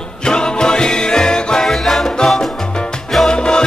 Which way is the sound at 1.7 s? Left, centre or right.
Centre.